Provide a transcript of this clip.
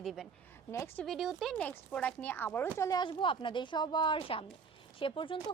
দিবেন। নেক্সট ভিডিওতে next product নিয়ে আবারও চলে আসবো আপনাদের সবার সামনে। সে পর্যন্ত।